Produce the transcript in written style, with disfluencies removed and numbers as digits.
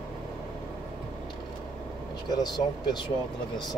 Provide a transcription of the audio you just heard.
Acho que era só um pessoal atravessando.